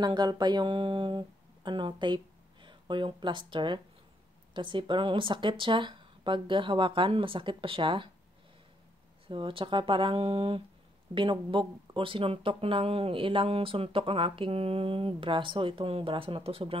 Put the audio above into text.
Tinanggal pa yung tape o yung plaster kasi parang masakit siya pag hawakan, masakit pa siya. So, tsaka parang binugbog o sinuntok ng ilang suntok ang aking braso. Itong braso na to sobrang